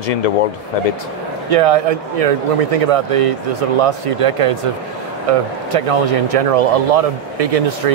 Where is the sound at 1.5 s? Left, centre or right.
Right.